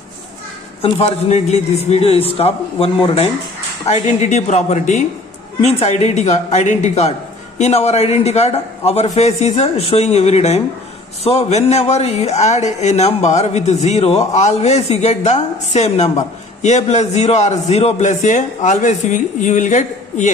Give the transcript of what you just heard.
Unfortunately, this video is stopped. One more time. Identity property means identity card. In our identity card, our face is showing every time. So whenever you add a number with 0, always you get the same number. A plus 0 or 0 plus A, always you will get A.